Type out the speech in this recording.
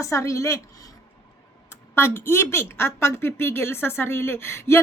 Sarili. Pag-ibig at pagpipigil sa sarili. Yan.